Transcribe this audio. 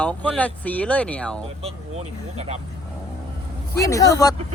เอาคนละสีเลยนี่เอา เปิดเบิ้งหูนี่หูกระดำ นี่คือบ่